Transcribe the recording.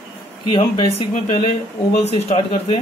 कि हम बेसिक में पहले ओवल से स्टार्ट करते हैं।